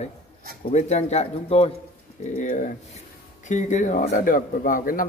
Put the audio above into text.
Của bên trang trại chúng tôi thì khi cái nó đã được vào cái năm.